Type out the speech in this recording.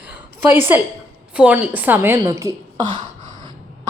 ഫൈസൽ ഫോണിൽ സമയം നോക്കി.